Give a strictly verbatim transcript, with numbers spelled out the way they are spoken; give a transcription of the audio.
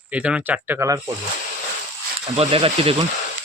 এই ধরনের চারটে কালার পড়বে। এরপর দেখাচ্ছি দেখুন।